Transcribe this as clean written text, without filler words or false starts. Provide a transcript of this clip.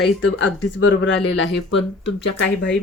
इथं अगदीच बरोबर आलेलं आहे, पण तुमच्या काही बाही.